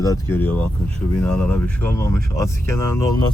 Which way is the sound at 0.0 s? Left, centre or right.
Centre.